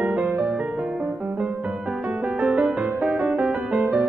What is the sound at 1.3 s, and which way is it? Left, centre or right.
Music, right.